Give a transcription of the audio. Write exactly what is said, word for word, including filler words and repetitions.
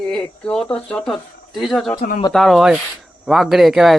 કયો તો ચોથો, ત્રીજો ચોથો નંબર તારો હોય. વાઘરે કહેવાય.